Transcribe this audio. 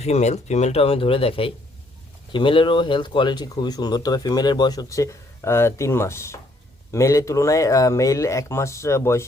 ফিমেলটাও আমি ধরে দেখাই। ফিমেলেরও হেলথ কোয়ালিটি খুবই সুন্দর, তবে ফিমেলের বয়স হচ্ছে 3 মাস। মেলের তুলনায় মেল 1 মাস বয়সী।